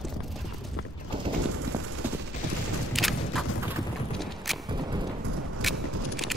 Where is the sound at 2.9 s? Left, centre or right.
Centre.